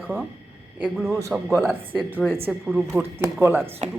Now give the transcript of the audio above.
দেখো এগুলো সব গলার সেট রয়েছে, পুরো ভর্তি গলার, শুধু।